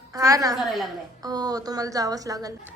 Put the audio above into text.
हा ना. करायला लागलाय. हो, तुम्हाला जावंच लागेल.